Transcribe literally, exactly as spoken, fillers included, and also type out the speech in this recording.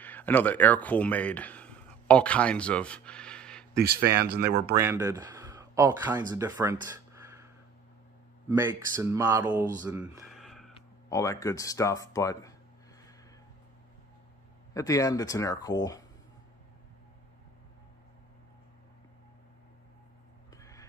I know that Aircool made all kinds of these fans, and they were branded all kinds of different makes and models and all that good stuff, but at the end, it's an Aircool.